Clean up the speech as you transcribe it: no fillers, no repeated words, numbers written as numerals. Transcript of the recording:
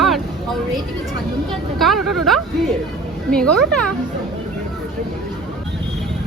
কার ওটা? ওটা মেঘর ওটা।